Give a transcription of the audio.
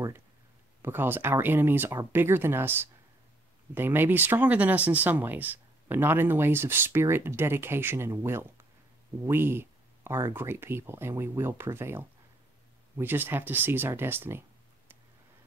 Because our enemies are bigger than us. They may be stronger than us in some ways, but not in the ways of spirit, dedication, and will. We are a great people, and we will prevail. We just have to seize our destiny.